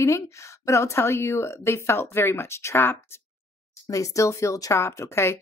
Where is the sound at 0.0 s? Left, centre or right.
Left.